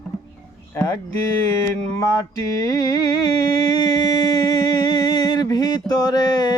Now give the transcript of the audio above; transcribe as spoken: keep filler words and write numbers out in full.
একদিন মাটির ভিতরে।